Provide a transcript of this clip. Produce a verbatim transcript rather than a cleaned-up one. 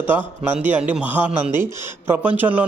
నంది అండి, మహానంది. ప్రపంచంలో.